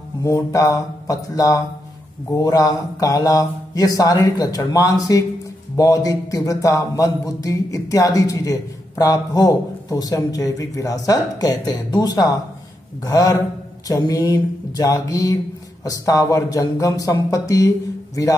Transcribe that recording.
मोटा, पतला, गोरा, काला, ये शारीरिक लक्षण। मानसिक, बौद्धिक तीव्रता, मंद बुद्धि इत्यादि चीजें प्राप्त हो तो उसे हम जैविक विरासत कहते हैं। दूसरा, घर, जमीन, जागीर, स्थावर जंगम संपत्ति,